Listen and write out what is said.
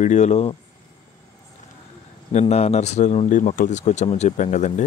వీడియోలో నిన్న నర్సరీ నుండి మొక్కలు తీసుకొచ్చామని చెప్పాం కదండి.